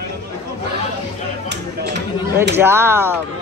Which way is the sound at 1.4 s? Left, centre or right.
Right.